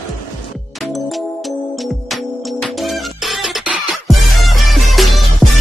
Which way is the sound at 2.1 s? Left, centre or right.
Centre.